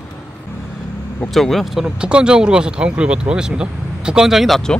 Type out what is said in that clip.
먹자고요. 저는 북광장으로 가서 다음 클립 받도록 하겠습니다. 북광장이 낫죠.